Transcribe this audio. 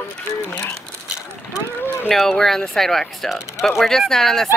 Yeah. No, we're on the sidewalk still, but we're just not on the